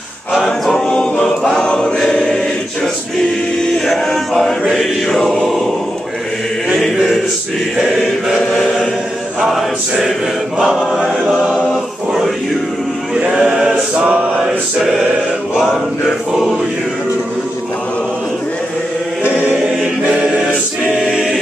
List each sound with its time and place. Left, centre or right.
0.3 s choir: centre
3.8 s chant: centre
6.8 s a sound: centre
9.5 s chant: centre
10.6 s choir: centre
13.1 s choir: centre
19.2 s choir: right